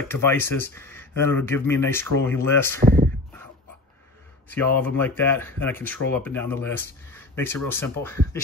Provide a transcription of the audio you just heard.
Devices, and then it'll give me a nice scrolling list. See all of them like that, and I can scroll up and down the list. Makes it real simple. This